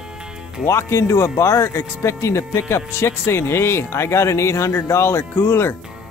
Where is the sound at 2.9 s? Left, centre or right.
Left.